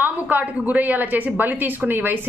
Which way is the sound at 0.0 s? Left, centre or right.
Right.